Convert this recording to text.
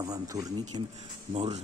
Awanturnikiem.